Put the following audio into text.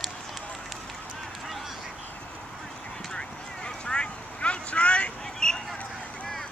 Go Trey! Go Trey!